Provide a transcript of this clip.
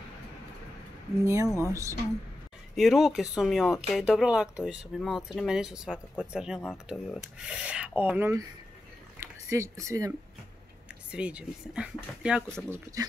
Nije loše. I ruke su mi okej. Dobro, laktovi su mi malo crni, meni su svakako crni laktovi uvek. Ono, sviđa mi se. Jako sam uzbuđena.